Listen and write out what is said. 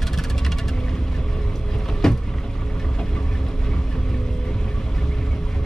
(no speech)